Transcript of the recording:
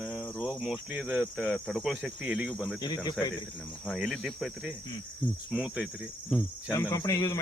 ರೋಗ ಮೋಸ್ಟ್ಲಿ ಇದು ತಡ್ಕೊಳ್ಳೋ ಶಕ್ತಿ ಎಲಿಗೂ ಬಂದೈತಿ ಎಲಿ ದಿಪ್ಪ. ಅನ್ಸತೈತ್ರಿ ನಮಗೆ. ಎಲಿ ದಿಪ್ಪ ಐತ್ರಿ, ಸ್ಮೂತ್ ಐತ್ರಿ. ಚಂದ. ನಮ್ಮ ಕಂಪನಿ ಯೂಸ್.